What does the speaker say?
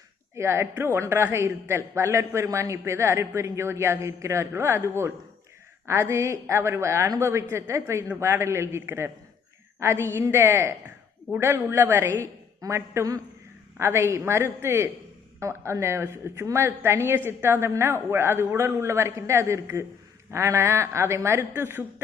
அற்று ஒன்றாக இருத்தல். வள்ளற் பெருமான் இப்போ எது அருட்பெருஞ்சோதியாக இருக்கிறார்களோ அதுபோல் அது அவர் அனுபவித்ததை இப்போ இந்த பாடல் எழுதியிருக்கிறார். அது இந்த உடல் உள்ளவரை மட்டும் அதை மறுத்து, அந்த சும்மா தனியாக சித்தாந்தம்னா அது உடல் உள்ள வரைக்கும் தான் அது இருக்குது. ஆனால் அதை மறுத்து சுத்த.